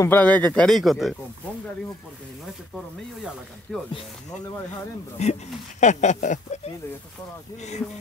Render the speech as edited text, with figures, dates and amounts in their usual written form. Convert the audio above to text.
Comprar el cacarico. Que componga, dijo, porque si no este toro mío ya la cantió, no le va a dejar hembra. Sí, le digo, estos toros así, le digo.